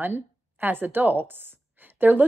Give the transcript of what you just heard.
As adults, they're looking